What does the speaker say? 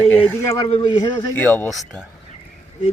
এইদিকে আবার কি অবস্থা।